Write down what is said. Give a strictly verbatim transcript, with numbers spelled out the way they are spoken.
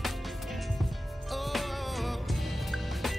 Oh.